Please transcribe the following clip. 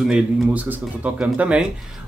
Nele em músicas que eu tô tocando também.